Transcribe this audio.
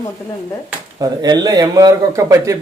മുതലുണ്ട്. അതെ, എല്ലാ എമ്മാർക്കൊക്കെ പറ്റിയ.